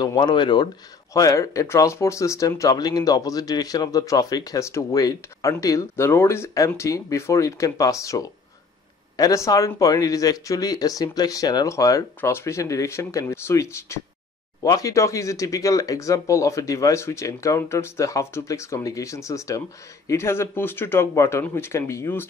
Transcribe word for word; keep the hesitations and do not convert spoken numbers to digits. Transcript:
A one-way road where a transport system traveling in the opposite direction of the traffic has to wait until the road is empty before it can pass through. At a certain point, it is actually a simplex channel where transmission direction can be switched. Walkie-talkie is a typical example of a device which encounters the half-duplex communication system. It has a push-to-talk button which can be used.